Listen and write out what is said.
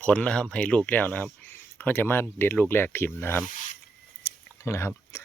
ผลนะครับ ให้ลูกแล้วนะครับเขาจะมาเด็ดลูกแรกถิ่มนะครับ นี่นะครับ